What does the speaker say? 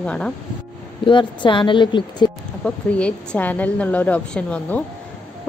കാണാം. Your channel click ചെയ്ത് അപ്പോൾ ക്രിയേറ്റ് ചാനൽ എന്നുള്ള ഒരു ഓപ്ഷൻ വന്നു.